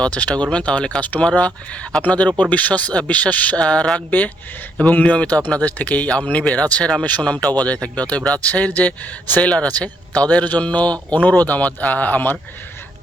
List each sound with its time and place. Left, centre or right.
0.0 s a man's voice: left
3.9 s a man's voice: left